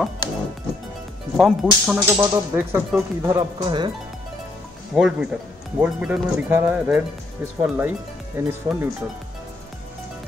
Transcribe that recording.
Pump boost होने के बाद आप देख सकते हो कि इधर आपका है volt meter. Volt meter में दिखा रहा है red is for live, N is for neutral.